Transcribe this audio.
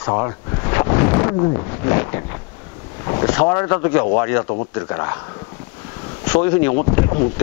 触られない。触られた時は終わりだと思ってるから、そういうふうに思って。